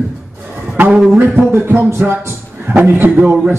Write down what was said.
I will rip up the contract and you can go rest.